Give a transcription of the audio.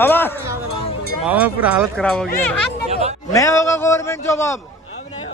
मामा पूरा हालत खराब हो गया। नहीं होगा गवर्नमेंट जॉब अब।